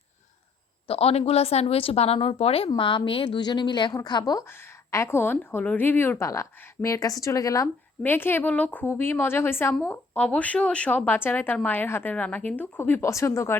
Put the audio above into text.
তো অনেকগুলা স্যান্ডউইচ বানানোর পরে মা মেয়ে দুজনে মিলে এখন খাবো। এখন হলো রিভিউর পালা। মেয়ের কাছে চলে গেলাম। মেয়ে খেয়ে বলল খুবই মজা হয়েছে আম্মু। অবশ্য সব বাচ্চারাই তার মায়ের হাতের রান্না কিন্তু খুবই পছন্দ করে।